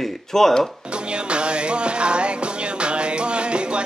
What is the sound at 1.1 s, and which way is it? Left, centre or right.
Music, right.